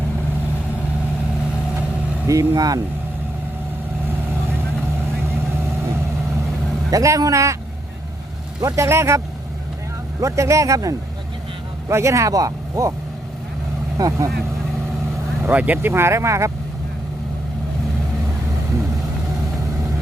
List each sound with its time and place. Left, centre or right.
2.2 s speech: right
2.6 s speech: right
6.9 s speech: right
8.6 s speech: right
13.9 s speech: right
15.4 s speech: right
15.9 s speech: right